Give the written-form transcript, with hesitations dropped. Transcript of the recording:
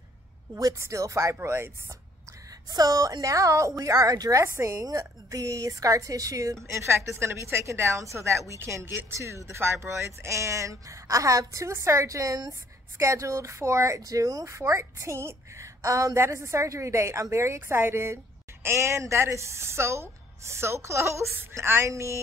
with still fibroids. So now we are addressing the scar tissue. In fact, it's going to be taken down so that we can get to the fibroids. And I have two surgeons scheduled for June 14th. That is the surgery date. I'm very excited. And that is so, so close. I need